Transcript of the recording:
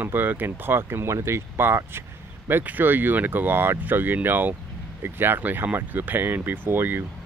Gatlinburg and park in one of these spots, make sure you're in a garage so you know exactly how much you're paying before you